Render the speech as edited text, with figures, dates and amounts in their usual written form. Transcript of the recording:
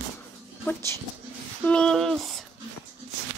Which means.